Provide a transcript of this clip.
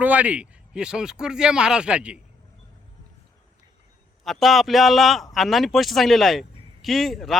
कुर्डुवाडी ही संस्कृती आहे महाराष्ट्राची. आता आपल्याला अण्णांनी स्पष्ट सांगितलेलं आहे की.